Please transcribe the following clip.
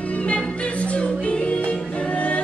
Memphis to be.